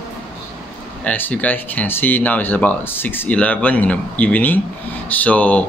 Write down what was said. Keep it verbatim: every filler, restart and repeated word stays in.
As you guys can see, now it's about six eleven in the evening. So.